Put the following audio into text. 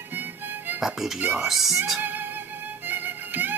و بی‌ریاست.